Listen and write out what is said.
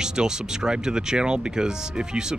Still subscribed to the channel, because if you